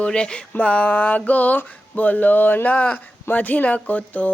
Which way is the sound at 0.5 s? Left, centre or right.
Left.